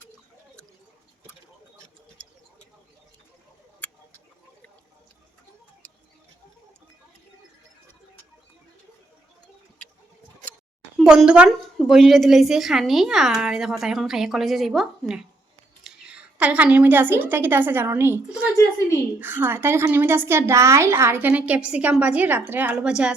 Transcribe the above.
বন্ধুগণ, বইনরে দিলাইছি খানি, আর দেখো তাই এখন খাইয়া কলেজে যাইব না। তার খানির মধ্যে আজকে কিতা কিতা আছে জানো নি? হ্যাঁ, তার খানির মধ্যে আজকে ডাইল আর এখানে ক্যাপসিকাম ভাজি, রাত্রে আলু ভাজা।